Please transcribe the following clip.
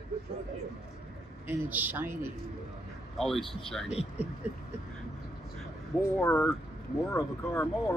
And it's shiny. Always shiny. More of a car, more.